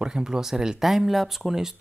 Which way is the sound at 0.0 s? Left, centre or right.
Centre.